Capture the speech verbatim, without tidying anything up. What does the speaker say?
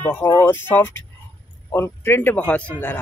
बहुत सॉफ्ट और प्रिंट बहुत सुंदर।